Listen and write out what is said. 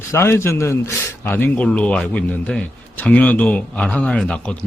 사이즈는 아닌 걸로 알고 있는데 작년에도 알 하나를 낳았거든요.